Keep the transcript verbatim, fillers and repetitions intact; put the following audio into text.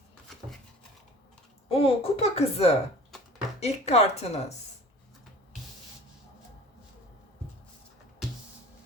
Oo, kupa kızı. İlk kartınız.